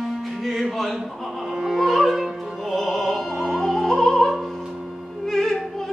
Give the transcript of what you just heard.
Che al mondo.